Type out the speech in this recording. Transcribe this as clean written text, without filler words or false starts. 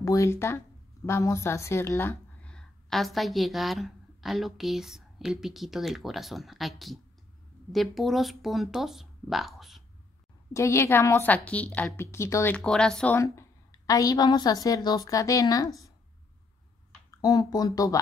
Vuelta vamos a hacerla hasta llegar a lo que es el piquito del corazón, aquí, de puros puntos bajos. Ya llegamos aquí al piquito del corazón. Ahí vamos a hacer dos cadenas, un punto bajo.